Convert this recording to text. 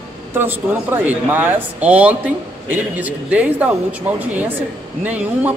Transtorno para ele, mas ontem ele me disse que desde a última audiência nenhuma